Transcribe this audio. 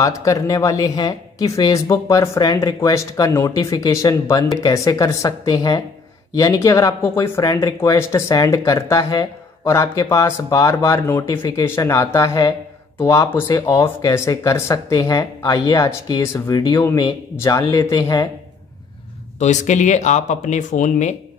बात करने वाले हैं कि फेसबुक पर फ्रेंड रिक्वेस्ट का नोटिफिकेशन बंद कैसे कर सकते हैं। यानी कि अगर आपको कोई friend request send करता है और आपके पास बार बार नोटिफिकेशन आता है तो आप उसे ऑफ कैसे कर सकते हैं, आइए आज की इस वीडियो में जान लेते हैं। तो इसके लिए आप अपने फ़ोन में